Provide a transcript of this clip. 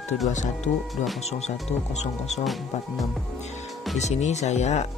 121 201 0046. Di sini saya